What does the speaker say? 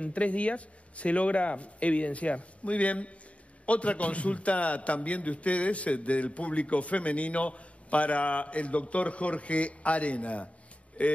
3 días se logra evidenciar. Muy bien. Otra consulta también de ustedes, del público femenino, para el doctor Jorge Arena.